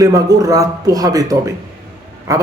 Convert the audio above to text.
মাগো রাত পোহাবে তবে।